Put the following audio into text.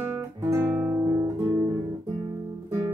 (no speech)